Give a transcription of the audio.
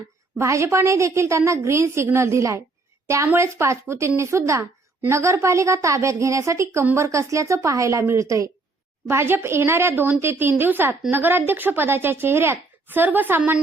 भाजपाने देखील त्यांना ग्रीन सिग्नल दिलाय. त्यामुळेच पाचपुतेंनी सुद्धा नगरपालिका ताब्यात घेण्यासाठी कंबर कसल्याचं पाहायला मिळतंय. भाजप येणाऱ्या 2 ते 3 दिवसात नगराध्यक्ष पदाच्या चेहऱ्यात सर्वसामान्य.